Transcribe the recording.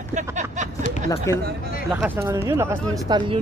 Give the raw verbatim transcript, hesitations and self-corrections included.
Laki, lakas ng ano niyo, lakas ng stallion.